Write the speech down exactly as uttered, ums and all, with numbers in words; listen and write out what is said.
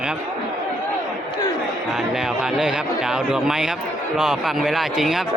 ครับ ผ่านแล้วผ่านเลยครับดาวดวงไม้ครับ รอฟังเวลาจริงครับ